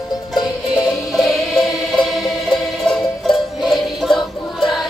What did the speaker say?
E, e, e, Merino kura.